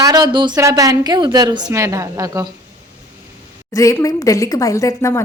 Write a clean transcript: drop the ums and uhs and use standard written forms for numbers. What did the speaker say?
दूसरा पहन के उधर उसमें डाला। రేపు మేము ఢిల్లీకి బయలుదేరుతున్నాం.